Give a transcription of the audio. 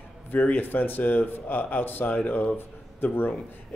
Very offensive outside of the room.